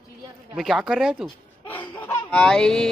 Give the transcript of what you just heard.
मैं क्या कर रहा है तू? आई।